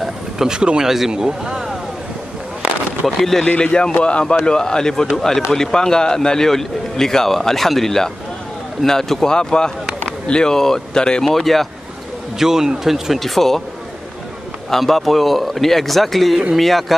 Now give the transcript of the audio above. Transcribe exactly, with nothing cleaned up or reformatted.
Tumshukuru Mwenyezi Mungu kwa kile lile jambo ambalo alivyolipanga na leo likawa, alhamdulillah. Na tuko hapa leo tarehe moja June twenty twenty-four ambapo ni exactly miaka.